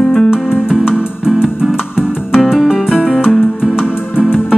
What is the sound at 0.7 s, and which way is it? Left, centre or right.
Music, right.